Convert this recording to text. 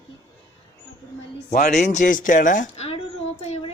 అప్పుడు మళ్ళీ వాడేం చేస్తాడా? ఆడు రూపాయి.